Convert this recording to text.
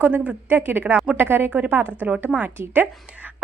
ഒന്ന് വൃത്തിയാക്കി എടുക്കണം. മുട്ടക്കറിയൊക്കെ ഒരു പാത്രത്തിലോട്ട് മാറ്റിയിട്ട്.